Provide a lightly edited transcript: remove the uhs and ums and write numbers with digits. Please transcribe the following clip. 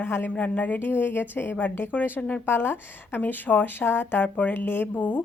হালিম রান্না রেডি হয়ে গেছে। এবার ডেকোরেশনের পালা। আমি শসা, তারপরে লেবু।